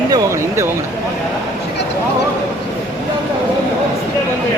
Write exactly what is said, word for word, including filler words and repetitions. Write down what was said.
ಹಿಂದೆ ಹೋಗೋಣ, ಹಿಂದೆ ಹೋಗೋಣ.